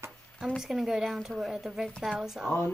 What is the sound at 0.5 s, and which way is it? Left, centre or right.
A woman's voice, centre.